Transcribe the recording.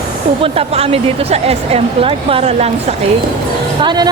Pupunta pa kami dito sa SM Clark para lang sa cake. Paano na?